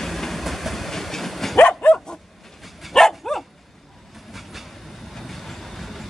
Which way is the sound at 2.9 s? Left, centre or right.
Centre.